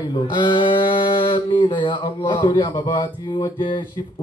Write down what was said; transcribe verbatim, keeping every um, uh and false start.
Lọ. Àmín ya Allah. Látòrí àwọn bàbá wa tí wọ́n jẹ́ chief.